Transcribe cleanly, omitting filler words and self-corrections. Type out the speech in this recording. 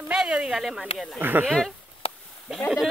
Medio, dígale, Mariela. ¿Y él?